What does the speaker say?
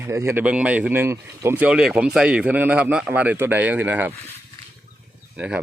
เดี๋ยวเฮ็ดให้เบิ่งใหม่อีกทีนึงผมสิเอาเลขผมใส่อีกทีนึงนะครับเนาะว่าได้ตัวใดจังซี่นะครับ นะครับ